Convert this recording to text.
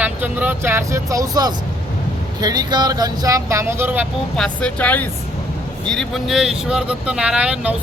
Ramchandra 464, Khedikar Ghanshyam Damodar Bapu 540, Giripunje Ishwar Datta Narayan.